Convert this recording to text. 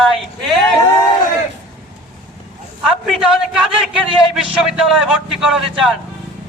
আপনি তাহলে কাদেরকে দিয়ে এই বিশ্ববিদ্যালয়ে ভর্তি করাতে চান?